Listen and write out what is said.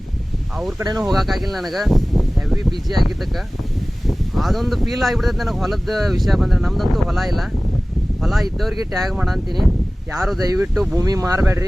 ಅವ್ರ ಕಡೆನೂ ಹೋಗೋಕ್ಕಾಗಿಲ್ಲ ನನಗೆ, ಹೆವಿ ಬಿಜಿ ಆಗಿದ್ದಕ್ಕೆ. ಅದೊಂದು ಫೀಲ್ ಆಗಿಬಿಡ್ತೈತೆ ನನಗೆ ಹೊಲದ ವಿಷಯ ಬಂದ್ರೆ. ನಮ್ದಂತೂ ಹೊಲ ಇಲ್ಲ, ಹೊಲ ಇದ್ದವ್ರಿಗೆ ಟ್ಯಾಗ್ ಮಾಡಂತೀನಿ. ಯಾರು ದಯವಿಟ್ಟು ಭೂಮಿ ಮಾರಬೇಡ್ರಿ.